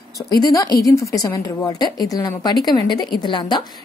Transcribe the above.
So இதுதான் 1857 revolt. இதில் நம்ம படிக்க வேண்டியது இதெல்லாம் தான்.